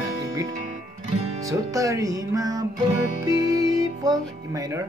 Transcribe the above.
एक bit. चौतारीमा burpee E minor.